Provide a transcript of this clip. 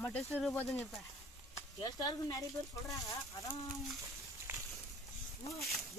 நம்ம டேஸ்ட் இருக்க போதுங்க. இப்போ டேஸ்ட்டாக இருக்குன்னு நிறைய பேர் சொல்கிறாங்க. அதான்.